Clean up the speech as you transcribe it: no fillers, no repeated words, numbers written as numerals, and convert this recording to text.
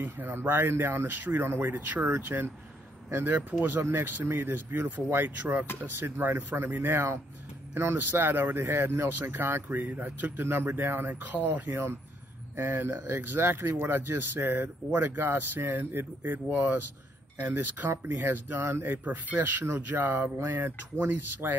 And I'm riding down the street on the way to church, and there pulls up next to me this beautiful white truck sitting right in front of me now. And on the side of it, it had Nelson Concrete. I took the number down and called him, and exactly what I just said, what a godsend it was. And this company has done a professional job laying 20 slabs.